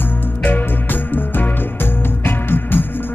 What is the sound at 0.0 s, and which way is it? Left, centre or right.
Music, left.